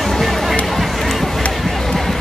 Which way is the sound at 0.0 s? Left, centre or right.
Centre.